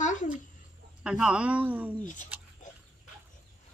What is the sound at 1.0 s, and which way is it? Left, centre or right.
Speech, centre.